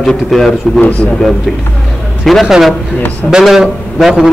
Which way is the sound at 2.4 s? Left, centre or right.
Centre.